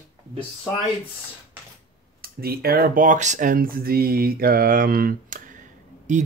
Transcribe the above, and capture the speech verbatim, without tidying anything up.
Besides the airbox and the um, E.